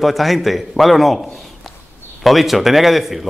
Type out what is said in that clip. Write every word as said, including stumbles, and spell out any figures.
Toda esta gente, ¿vale o no? Lo dicho, tenía que decirlo.